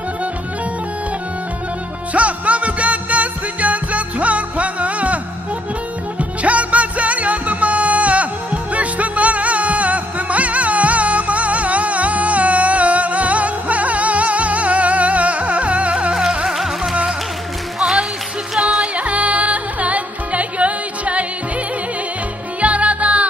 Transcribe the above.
Çox da müqəddəsdir Gəncə torpağı, Kəlbəcər yadıma düşdü, darıxdım ay aman, aman. Ay sücayət nə göyçəkdir, yaradan.